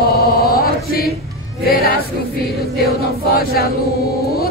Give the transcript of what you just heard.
Forte, verás que o filho teu não foge à luta.